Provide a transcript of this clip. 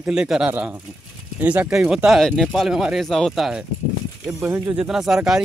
लेकर आ रहा हूँ। ऐसा कहीं होता है? नेपाल में हमारे ऐसा होता है। ये बहन जो जितना सरकारी।